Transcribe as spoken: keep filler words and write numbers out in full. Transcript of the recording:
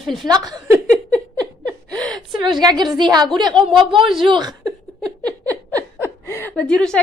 فلفله. سمعوا كاع قرزيها، قولي au moins bonjour، ما ديروش.